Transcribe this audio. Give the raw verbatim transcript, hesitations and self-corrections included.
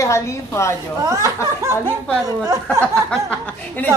Halifa, Jo. Halifa Ruth. Hindi.